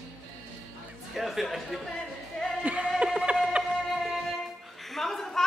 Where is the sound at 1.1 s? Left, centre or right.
Centre.